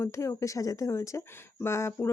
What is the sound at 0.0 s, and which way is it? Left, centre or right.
Speech, left.